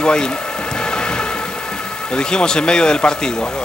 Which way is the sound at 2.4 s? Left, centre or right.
Left.